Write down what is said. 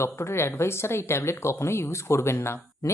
ডক্টরের অ্যাডভাইস ছাড়া এই ট্যাবলেট কখনোই ইউজ করবেন না।